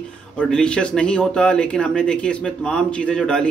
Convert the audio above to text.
और डिलीशियस नहीं होता, लेकिन हमने देखिए इसमें तमाम चीज़ें जो डाली।